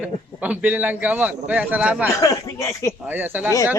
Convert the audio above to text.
Pambili ng gamot. Kuya, salamat. Sige, sige. Ayan, salamat.